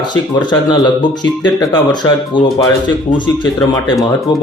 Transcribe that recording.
વાર્ષિક વરસાદના લગભગ 70% વરસાદ પૂરો પાડે છે. કૃષિ ક્ષેત્ર માટે મહત્વપૂર્ણ.